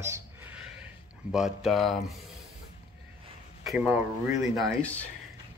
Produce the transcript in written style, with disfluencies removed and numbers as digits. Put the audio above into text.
But came out really nice.